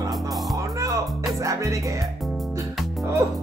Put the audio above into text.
I thought, oh no, it's happening again. Oh.